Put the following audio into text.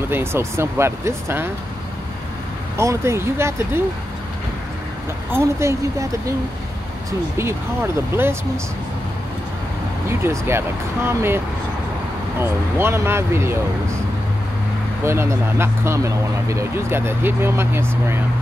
Thing so simple about it this time. Only thing you got to do, the only thing you got to do to be a part of the Blessmas, you just got to comment on one of my videos. Well, no, not comment on one of my videos. You just got to hit me on my Instagram.